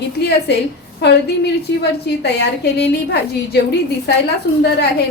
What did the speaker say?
बघितली असेल, हळदी मिरचीवरची तयार केलेली भाजी जेवढी दिसायला सुंदर आहे.